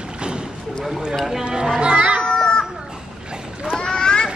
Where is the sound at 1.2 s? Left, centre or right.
Centre.